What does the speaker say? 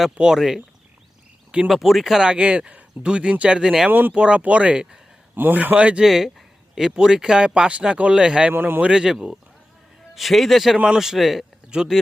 পড়ে, কিংবা পরীক্ষার আগে 2 দিন 4 দিন এমন পড়া পড়ে মনে হয় যে এই পরীক্ষায় পাশ না করলে হ্যাঁ মনে মরে যাব। সেই দেশের মানুষরে যদি